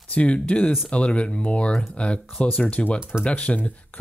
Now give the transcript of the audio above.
To do this a little bit more closer to what production